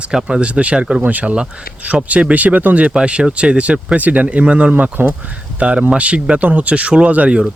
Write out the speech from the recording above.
আজকে আপনাদের সাথে শেয়ার করবো ইনশাল্লাহ। সবচেয়ে বেশি বেতন যে পায় সে হচ্ছে এই দেশের প্রেসিডেন্ট ইমানুয়েল মাখোঁ। তার মাসিক বেতন হচ্ছে 16,000 ইউরো।